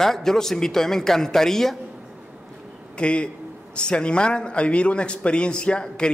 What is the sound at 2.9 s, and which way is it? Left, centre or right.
A man's voice, left.